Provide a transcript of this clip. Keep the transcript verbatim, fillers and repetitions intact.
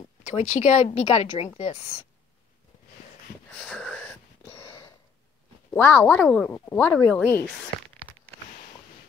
Toy Chica, you gotta drink this. Wow, what a, what a relief.